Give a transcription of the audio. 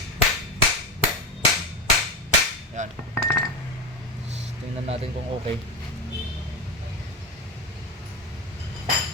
Yan. Tingnan natin kung okay.